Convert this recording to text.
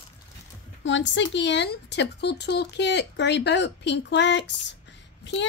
Once again, typical toolkit, gray boat, pink wax, pen.